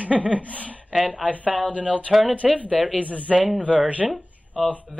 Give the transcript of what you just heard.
And I found an alternative. There is a Zen version of